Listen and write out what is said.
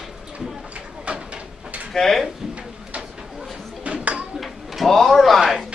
Okay? All right.